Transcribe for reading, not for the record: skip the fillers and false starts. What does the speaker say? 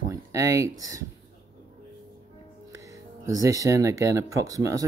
0.8. Position, again, approximate.